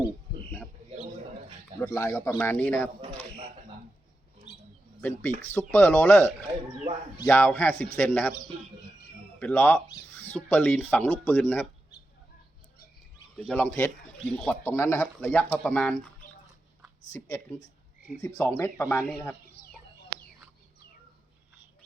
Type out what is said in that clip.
นะครับ ลวดลายก็ประมาณนี้นะครับ เป็นปีก Super Roller ยาว 50 เซนนะครับ เป็นล้อ Super Lean ฝังลูกปืนนะครับ เดี๋ยวจะลอง test ยิงขวดตรงนั้นนะครับ ระยะก็ประมาณ 11ถึง12 เมตรประมาณนี้นะครับ